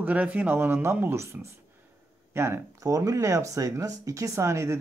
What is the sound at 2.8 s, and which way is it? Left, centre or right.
Speech, right.